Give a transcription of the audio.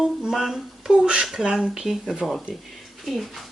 Mam pół szklanki wody i